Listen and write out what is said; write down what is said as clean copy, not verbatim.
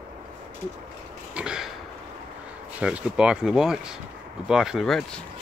So it's goodbye from the whites, goodbye from the reds.